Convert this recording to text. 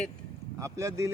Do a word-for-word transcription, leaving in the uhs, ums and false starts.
आपल्या दिले.